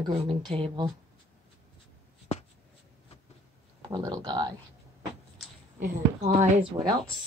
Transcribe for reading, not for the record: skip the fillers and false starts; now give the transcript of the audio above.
Grooming table. Poor little guy. And eyes, what else?